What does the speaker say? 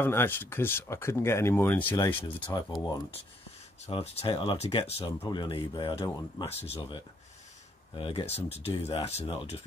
Haven't actually, because I couldn't get any more insulation of the type I want, so I'll have to get some, probably on eBay. I don't want masses of it. Get some to do that, and that'll just